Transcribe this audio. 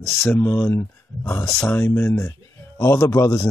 Simon, and all the brothers and